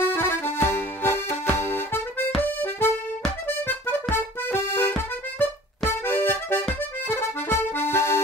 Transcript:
(no speech)